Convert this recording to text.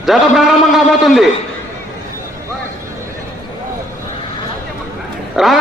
జత ప్రారంభం కాబోతుంది.